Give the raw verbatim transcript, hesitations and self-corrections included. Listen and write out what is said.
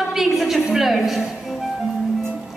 Being such a flirt.